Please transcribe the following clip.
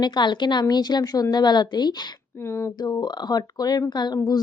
মানে কালকে নামিয়েছিলাম সন্ধ্যাবেলাতেই, তো হট করে আমি কাল।